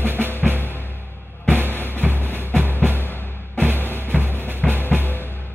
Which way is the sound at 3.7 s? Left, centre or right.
Left.